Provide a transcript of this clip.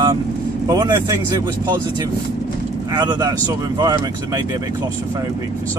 But one of the things that was positive out of that sort of environment, because it may be a bit claustrophobic for some.